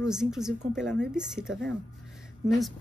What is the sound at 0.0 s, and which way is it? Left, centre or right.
A woman's voice, centre.